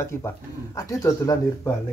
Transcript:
Lagi, Pak. Ada dodolan herbal.